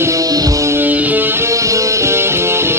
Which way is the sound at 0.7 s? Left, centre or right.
Right.